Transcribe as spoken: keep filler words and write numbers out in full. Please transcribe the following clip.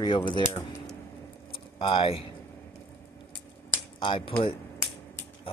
Over there, I I put a